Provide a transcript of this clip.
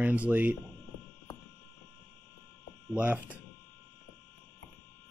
Translate left.